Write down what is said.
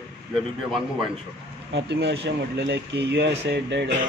There will be one more wine shop. हा, तुमी अशें म्हटलेलें की USA dead.